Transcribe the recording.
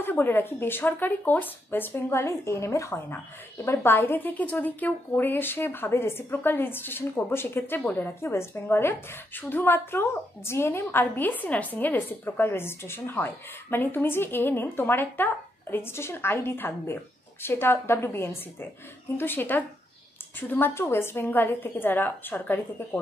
কথা বলে রাখি, বেসরকারি কোর্স ওয়েস্ট বেঙ্গলে এএনএম এর হয় না। এবার বাইরে থেকে যদি কেউ করে এসে ভাবে রেসিপ্রোকাল রেজিস্ট্রেশন করবো, সেক্ষেত্রে বলে রাখি ওয়েস্ট বেঙ্গলে শুধুমাত্র জিএনএম আর বিএসসি নার্সিংয়ের রেসিপ্রোকাল রেজিস্ট্রেশন হয়। মানে তুমি যে এএনএম, তোমার একটা রেজিস্ট্রেশন আইডি থাকবে সেটা ডাব্লিউবিএনসিতে, কিন্তু সেটা শুধুমাত্র ওয়েস্ট বেঙ্গলের থেকে যারা সরকারি থেকে।